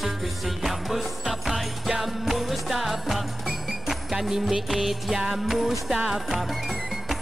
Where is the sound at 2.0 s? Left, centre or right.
Centre.